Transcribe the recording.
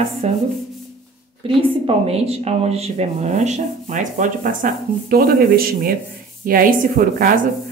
Passando principalmente aonde tiver mancha, mas pode passar em todo o revestimento. E aí, se for o caso,